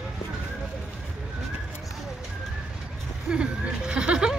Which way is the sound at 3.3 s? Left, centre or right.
Centre.